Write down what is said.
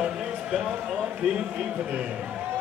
Our next bout of the evening.